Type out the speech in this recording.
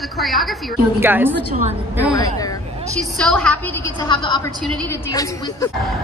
The choreography. Guys, 너무 좋았는데. Right there. She's so happy to get to have the opportunity to dance with the.